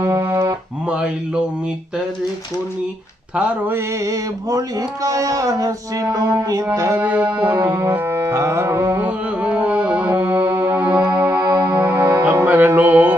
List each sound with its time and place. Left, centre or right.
0.1 s music: right
0.8 s music: centre
3.7 s mantra: right
7.0 s music: centre
7.8 s music: right
8.9 s music: centre
11.4 s music: right
11.8 s music: right
12.3 s music: right